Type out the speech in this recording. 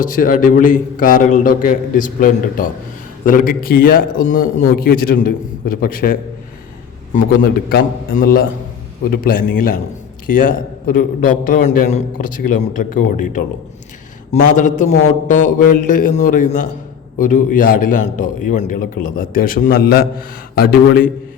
കുറച്ച് അടിപൊളി കാറുകളുടെ ഒക്കെ ഡിസ്പ്ലേ ഉണ്ട് കേട്ടോ. അതിലൊക്കെ കിയ ഒന്ന് നോക്കി വെച്ചിട്ടുണ്ട്. ഒരു പക്ഷേ നമുക്കൊന്ന് എടുക്കാം എന്നുള്ള ഒരു പ്ലാനിങ്ങിലാണ്. കിയ ഒരു ഡോക്ടറെ വണ്ടിയാണ്, കുറച്ച് കിലോമീറ്ററൊക്കെ ഓടിയിട്ടുള്ളൂ. മാതളത്ത് മോട്ടോ വേൾഡ് എന്ന് പറയുന്ന ഒരു യാർഡിലാണ് കേട്ടോ ഈ വണ്ടികളൊക്കെ ഉള്ളത്. അത്യാവശ്യം നല്ല അടിപൊളി.